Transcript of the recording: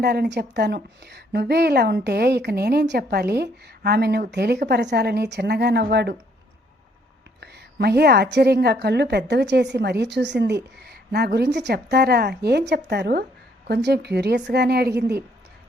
ఉండాలని చెప్తాను. నువ్వే ఇలా ఉంటే ఇక నేనేం చెప్పాలి? ఆమెను తేలికపరచాలని చిన్నగా నవ్వాడు. మహి ఆశ్చర్యంగా కళ్ళు పెద్దవి చేసి మరీ చూసింది. నా గురించి చెప్తారా? ఏం చెప్తారు? కొంచెం క్యూరియస్గానే అడిగింది.